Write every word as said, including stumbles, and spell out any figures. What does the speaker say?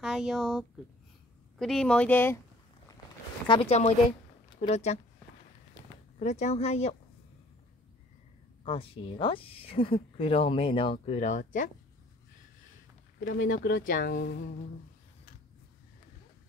はよう。クリームおいで。サビちゃんもおいで。クロちゃん。クロちゃんおはよう。ゴシゴシ。黒目のクロちゃん。黒目のクロちゃん。